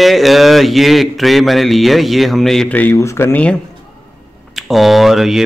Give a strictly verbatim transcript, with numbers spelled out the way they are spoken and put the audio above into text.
ये एक ट्रे मैंने ली है, ये हमने ये ट्रे यूज़ करनी है और ये।